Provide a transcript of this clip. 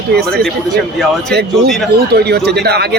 আমাদের ডেপুটেশন দেওয়া হয়েছে। বহু তৈরি হচ্ছে, যেটা আগে।